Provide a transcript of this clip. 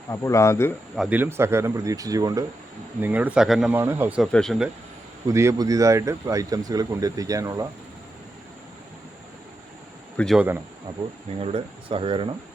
അപ്പോൾ അതിലും സഹകരണം പ്രതീക്ഷിച്ചുകൊണ്ട്, നിങ്ങളുടെ സഹകരണമാണ് ഹൗസ് ഓഫ് ഫാഷന്റെ പുതിയ പുതിയതായിട്ട് ഐറ്റംസുകൾ കൊണ്ടെത്തിക്കാനുള്ള പ്രചോദനം. അപ്പോൾ നിങ്ങളുടെ സഹകരണം.